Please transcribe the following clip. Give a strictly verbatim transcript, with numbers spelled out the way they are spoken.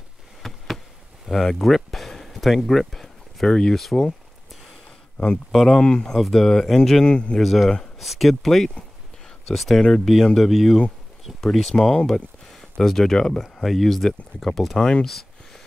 Uh, grip, tank grip, very useful. On bottom of the engine, there's a skid plate. It's a standard B M W, it's pretty small, but does the job. I used it a couple times.